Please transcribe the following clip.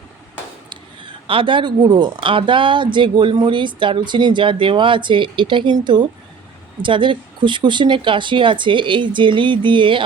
আদার গুঁড়ো, আদা যে গোলমরিচ দারুচিনি যা দেওয়া আছে, এটা কিন্তু যাদের খুসখুসিনে কাশি আছে এই জেলি দিয়ে।